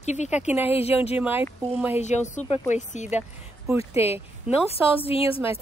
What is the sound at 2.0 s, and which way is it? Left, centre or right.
Speech, left.